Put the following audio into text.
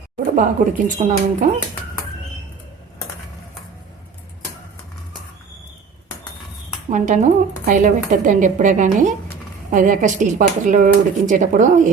కూడా బాగా ఉడికించుకున్నాము. ఇంకా మంటను హైలో పెట్టద్దండి ఎప్పుడే కానీ. అదాక స్టీల్ పాత్రలో ఉడికించేటప్పుడు.